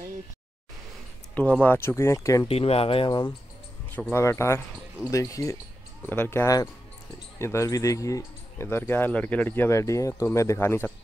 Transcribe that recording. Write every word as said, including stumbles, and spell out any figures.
तो हम आ चुके हैं कैंटीन में, आ गए हम। हम शुक्ला बैठा है, देखिए इधर क्या है, इधर भी देखिए, इधर क्या है, लड़के लड़कियां बैठी हैं तो मैं दिखा नहीं सकता।